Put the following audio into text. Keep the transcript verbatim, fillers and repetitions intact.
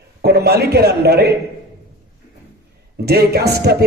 কোন মালিকের আন্ডারে যে কাজটা।